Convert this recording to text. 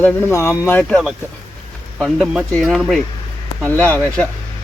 അതുകൊണ്ട് നന്നായിട്ട് ഇളക്കുക. പണ്ട് ഉമ്മ ചെയ്യണ കാണുമ്പോഴേ നല്ല ആവേശ.